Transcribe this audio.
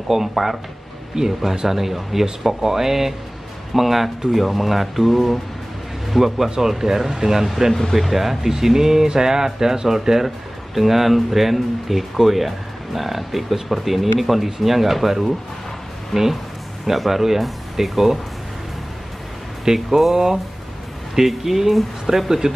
Compare, iya bahasanya ya, ya pokoknya mengadu ya, mengadu dua buah solder dengan brand berbeda. Di sini saya ada solder dengan brand Deco ya. Nah, Deco seperti ini kondisinya nggak baru, nih nggak baru ya. Deco Deki strip 77.